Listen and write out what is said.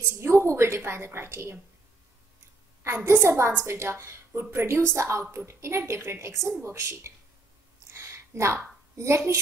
It's you who will define the criteria. And this advanced filter would produce the output in a different Excel worksheet. Now, let me